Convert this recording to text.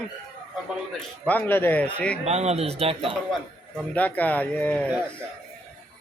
From Bangladesh. Bangladesh, see? Bangladesh, Dhaka. Number one. From Dhaka, yes. Dhaka.